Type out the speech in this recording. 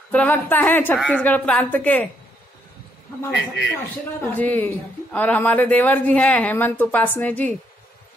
प्रवक्ता हैं छत्तीसगढ़ प्रांत के। जी। और हमारे देवर जी हैं हेमंत उपासने जी।